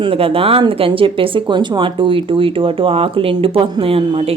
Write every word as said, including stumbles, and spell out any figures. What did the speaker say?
కదా, అందుకని చెప్పేసి కొంచెం అటు ఇటు ఇటు అటు ఆకులు ఎండిపోతున్నాయి అనమాట.